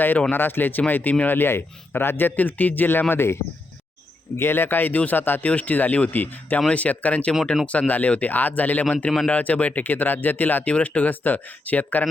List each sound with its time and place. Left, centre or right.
0.3 s speech: left
3.1 s speech: left
4.4 s speech: left